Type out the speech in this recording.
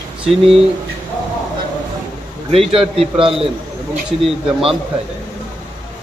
Chini Greater Tipraland ebong chini je manthai.